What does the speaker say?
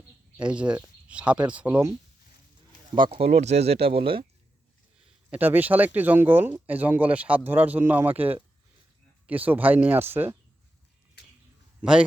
এই যে সাপের সোলম বা খোলর যে যেটা বলে, এটা বিশাল একটি জঙ্গল। এই জঙ্গলে সাপ ধরার জন্য আমাকে কিছু ভাই নিয়ে আসছে। ভাই।